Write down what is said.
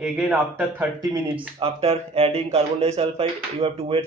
Again after 30 minutes, after adding carbon disulfide, you have to wait.